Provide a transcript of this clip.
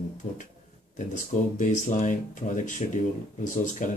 Input, then the scope baseline, project schedule, resource calendar.